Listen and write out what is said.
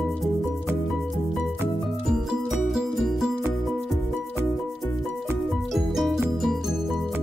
(no speech)